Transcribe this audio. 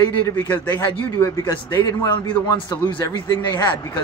They did it because they had you do it because they didn't want to be the ones to lose everything they had because